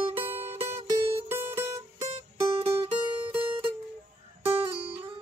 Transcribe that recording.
(no speech)